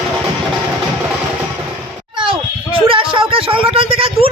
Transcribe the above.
সুরেশ সাউকে সংগঠন থেকে দূর।